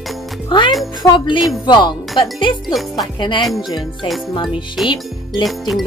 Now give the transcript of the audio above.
I'm probably wrong, but this looks like an engine, says Mummy Sheep, lifting